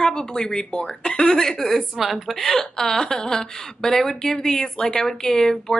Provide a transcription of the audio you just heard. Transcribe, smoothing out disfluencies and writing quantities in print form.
Probably read more this month. But I would give these, like I would give Born